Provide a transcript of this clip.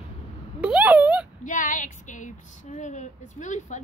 Blue? Yeah, I escaped. It's really funny.